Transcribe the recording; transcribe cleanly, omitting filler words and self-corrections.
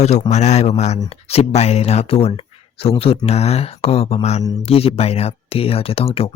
ก็จกมาได้ประมาณ 10 ใบเลยนะครับทุกคนสูงสุดนะก็ประมาณ 20 ใบนะครับ ที่เราจะต้องจก